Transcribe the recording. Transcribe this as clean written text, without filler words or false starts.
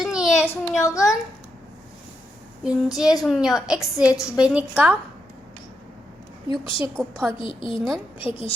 준이의 속력은 윤지의 속력 x의 2배니까 60 곱하기 2는 120.